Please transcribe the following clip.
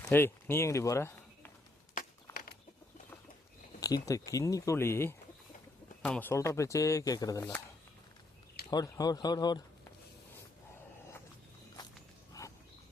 ஏய், நீ எங்கடி போகிற? கிட்ட கிண்ணி கோழி நம்ம சொல்கிற பேச்சே கேட்குறதில்ல. ஓடு ஓடு ஓடு ஓடு.